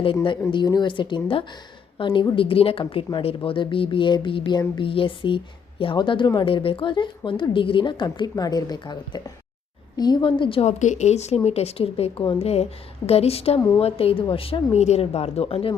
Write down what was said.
ಒಂದು ಯೂನಿವರ್ಸಿಟಿಯಿಂದ ನೀವು ಡಿಗ್ರಿನ ಕಂಪ್ಲೀಟ್ ಮಾಡಿರ್ಬೋದು. BBA, BBM, BSc ಯಾವುದಾದ್ರೂ ಮಾಡಿರಬೇಕು, ಆದರೆ ಒಂದು ಡಿಗ್ರಿನ ಕಂಪ್ಲೀಟ್ ಮಾಡಿರಬೇಕಾಗುತ್ತೆ. ಈ ಒಂದು ಜಾಬ್ಗೆ ಏಜ್ ಲಿಮಿಟ್ ಎಷ್ಟಿರಬೇಕು ಅಂದರೆ, ಗರಿಷ್ಠ 35 ವರ್ಷ ಮೀರಿರಬಾರ್ದು. ಅಂದರೆ.